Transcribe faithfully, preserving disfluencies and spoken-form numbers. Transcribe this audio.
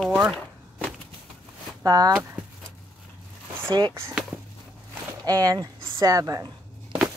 Four, five, six, and seven.